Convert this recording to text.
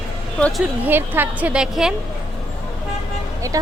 প্রচুর ঘের থাকছে দেখেন। এটা।